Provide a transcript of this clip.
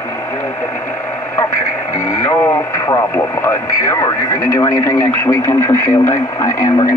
Okay, no problem. Jim, are you going to do anything next weekend for field day? And we're going